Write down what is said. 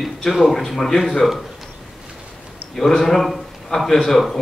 저도 그렇지만 여기서 여러 사람 앞에서.